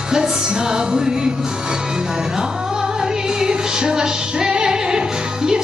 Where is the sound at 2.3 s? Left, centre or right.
Centre.